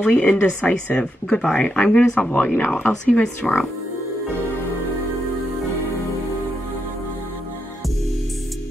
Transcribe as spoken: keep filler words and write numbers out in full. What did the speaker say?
Indecisive. Goodbye. I'm gonna stop vlogging now. I'll see you guys tomorrow.